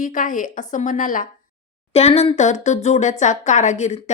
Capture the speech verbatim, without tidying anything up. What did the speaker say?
ठीक आहे असं म्हणाला. त्यानंतर तो जोड्याचा कारागीर.